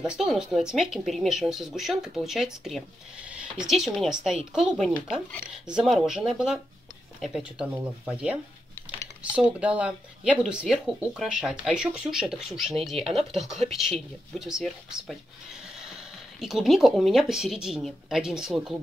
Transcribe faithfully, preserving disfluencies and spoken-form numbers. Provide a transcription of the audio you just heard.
На стол оно становится мягким, перемешиваем со сгущенкой, получается крем. Здесь у меня стоит клубника, замороженная была, опять утонула в воде, сок дала. Я буду сверху украшать. А еще Ксюша, это Ксюшина идея, она потолкла печенье. Будем сверху посыпать. И клубника у меня посередине. Один слой клубники.